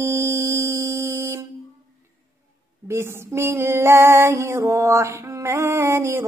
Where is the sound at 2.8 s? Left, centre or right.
Right.